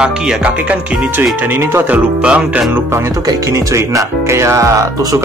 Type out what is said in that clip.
Kaki ya, kaki kan gini cuy, dan ini tuh ada lubang dan lubangnya tuh kayak gini cuy. Nah, kayak tusuk.